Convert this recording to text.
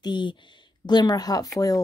the Glimmer Hotfoil